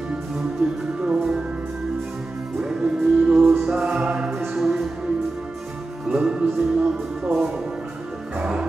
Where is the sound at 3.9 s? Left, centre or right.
Right.